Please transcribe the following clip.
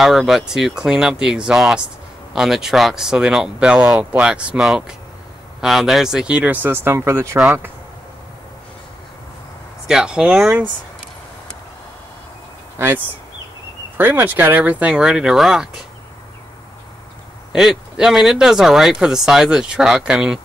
But to clean up the exhaust on the truck so they don't bellow black smoke. There's the heater system for the truck. It's got horns. It's pretty much got everything ready to rock. It does alright for the size of the truck. I mean,